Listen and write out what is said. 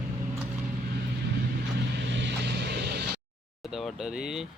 పడ్డది.